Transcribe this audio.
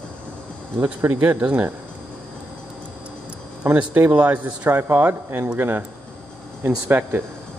It looks pretty good, doesn't it? I'm going to stabilize this tripod and we're going to inspect it.